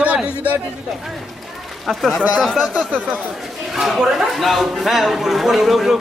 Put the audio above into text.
আস্তে আস্তে আস্তে আস্তে আস্তে আস্তে আস্তে। উপরে না? হ্যাঁ, উপরে উপরে। উপরে।